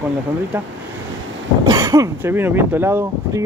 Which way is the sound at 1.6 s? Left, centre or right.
Right.